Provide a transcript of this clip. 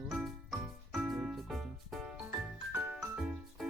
જોઈ શકો છો.